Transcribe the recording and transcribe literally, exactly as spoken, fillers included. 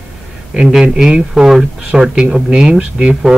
And then A for sorting of names, D for